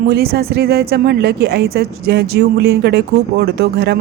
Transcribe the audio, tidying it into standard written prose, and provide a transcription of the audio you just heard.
मुली सासरी जायचं म्हणलं की आईचा जीव मुलींकडे खूप ओढतो. घरामध्ये.